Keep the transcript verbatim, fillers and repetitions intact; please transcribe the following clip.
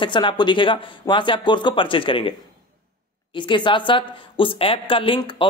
Section आपको दिखेगा, वहां से आप कोर्स को परचेज करेंगे। इसके साथ साथ उस ऐप का लिंक और।